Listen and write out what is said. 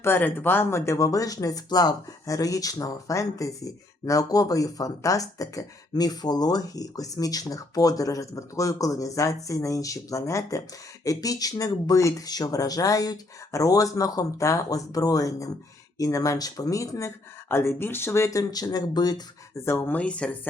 Перед вами дивовижний сплав героїчного фентезі, наукової фантастики, міфології, космічних подорожей з метою колонізації на інші планети, епічних битв, що вражають розмахом та озброєнням, і не менш помітних, але більш витончених битв за уми й серця.